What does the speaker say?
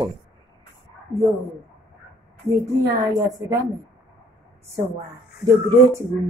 Yoo, me din a yɛfrɛ me Sewaa, the Great Woman.